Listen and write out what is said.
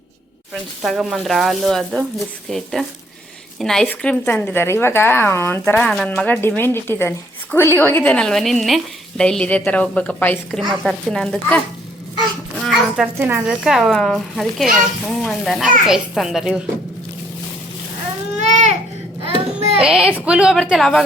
Friends, ತಗೊಂಬಂದ್ರೆ ಹಾಲು, ಅದು biscuit, ಇನ್ನು ಐಸ್ ಕ್ರೀಮ್ ತಂದಿದ್ದಾರೆ. ಇವಾಗ ಒಂಥರ ನನ್ನ ಮಗ ಡಿಮ್ಯಾಂಡ್ ಇಟ್ಟಿದ್ದಾನೆ. ಸ್ಕೂಲಿಗೆ ಹೋಗಿದ್ದಾನಲ್ವ ನಿನ್ನೆ, ಡೈಲಿ ಇದೇ ಥರ ಹೋಗ್ಬೇಕಪ್ಪ, ಐಸ್ ಕ್ರೀಮ್ ತರ್ತೀನಿ ಅಂದಕ್ಕೆ, ಅದಕ್ಕೆ ಹ್ಞೂ ಅಂದಾನ. ಅದಕ್ಕೆ ಐಸ್ ತಂದಾರೆ ಇವರು. ಏ, ಸ್ಕೂಲಿಗೆ ಹೋಗಿ ಬರ್ತಿಲ್ಲ ಅವಾಗ.